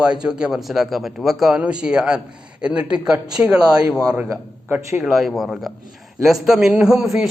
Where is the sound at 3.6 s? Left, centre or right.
Right.